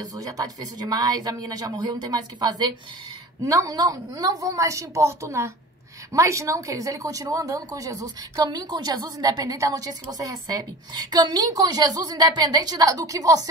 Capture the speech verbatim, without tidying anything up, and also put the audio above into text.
Jesus, já tá difícil demais, a menina já morreu, não tem mais o que fazer. Não, não, não vão mais te importunar. Mas não, queridos, ele continua andando com Jesus. Caminhe com Jesus independente da notícia que você recebe. Caminhe com Jesus independente da, do que você